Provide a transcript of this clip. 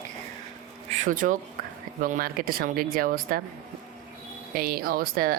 সূচক এবং মার্কেটের সামগ্রিক যে অবস্থা, এই অবস্থা।